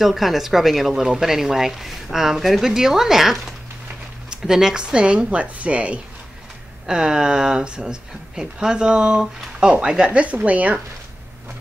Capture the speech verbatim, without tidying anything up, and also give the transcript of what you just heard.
Still kind of scrubbing it a little, but anyway, um, got a good deal on that. The next thing, let's see. Uh, so it's Peppa Pig puzzle. Oh, I got this lamp.